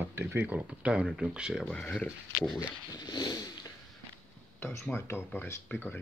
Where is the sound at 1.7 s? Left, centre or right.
Centre.